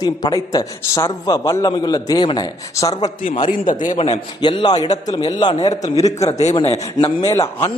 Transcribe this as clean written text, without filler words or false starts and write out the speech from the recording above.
படைத்த சர்வ வல்லமையுள்ள தேவனை, சர்வத்தையும் அறிந்த தேவனை, எல்லா இடத்திலும் எல்லா நேரத்திலும் இருக்கிற தேவனை, நம்ம மேல.